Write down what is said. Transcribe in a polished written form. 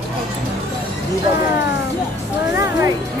Well, not right.